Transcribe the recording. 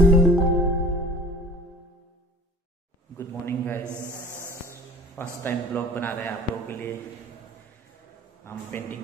Good morning guys, first time blog बना रहे हैं आप लोगों के लिए। हम पेंटिंग।